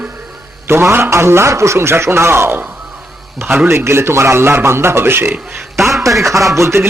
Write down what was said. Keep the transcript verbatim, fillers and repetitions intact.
তোমার আল্লাহর প্রশংসা শোনাও। ভালো লেগে গেলে তোমার আল্লাহর বান্দা হবে সে। তার তাকে খারাপ বলতে গেলে।